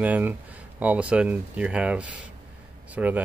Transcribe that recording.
Then all of a sudden you have sort of